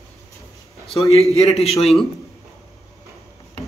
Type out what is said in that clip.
So here it is showing.